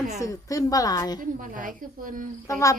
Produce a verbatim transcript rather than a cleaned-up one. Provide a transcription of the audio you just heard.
ซื้อทึนบ่หลาย ขึ้นบ่หลายคือเพิ่น แต่ว่า